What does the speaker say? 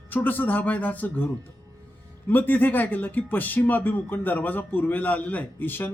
छोटंसं 10 बाय 10चं घर होतं. मग तिथे काय केलं की पश्चिमाभिमुख, दरवाजा पूर्वेला आलेला आहे, ईशान्य.